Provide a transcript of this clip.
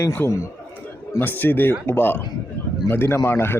எங்கும் மஸ்ஜிதே குபா மதினா மாநகர்.